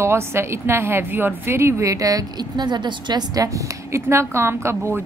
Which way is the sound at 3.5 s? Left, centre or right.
Right.